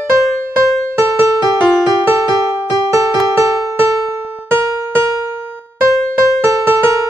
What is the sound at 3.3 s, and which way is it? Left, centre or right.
Music, right.